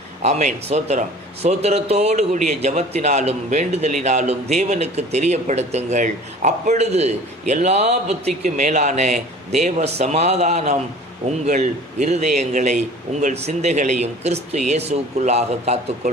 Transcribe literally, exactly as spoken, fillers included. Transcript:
ஆமேன். சோத்திரம். சோத்திரத்தோடு கூடிய ஜெபத்தினாலும் வேண்டுதலினாலும் தேவனுக்கு தெரியப்படுத்துங்கள். அப்பொழுது எல்லா புத்திக்கும் மேலான தேவ சமாதானம் உங்கள் இருதயங்களை உங்கள் சிந்தைகளையும் கிறிஸ்து இயேசுவுக்குள்ளாக காத்துக்கொள்ளும்.